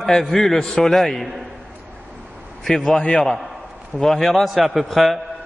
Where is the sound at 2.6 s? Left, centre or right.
Centre.